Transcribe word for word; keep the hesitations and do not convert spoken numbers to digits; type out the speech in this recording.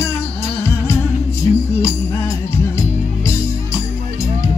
Times you could imagine.